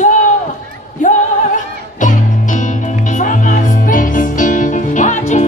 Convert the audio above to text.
You're back from my space. I just